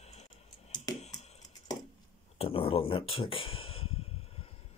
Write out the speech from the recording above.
Don't know how long that took.